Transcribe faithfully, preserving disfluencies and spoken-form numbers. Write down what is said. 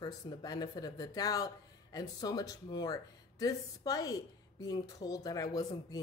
Person the benefit of the doubt and so much more, despite being told that I wasn't being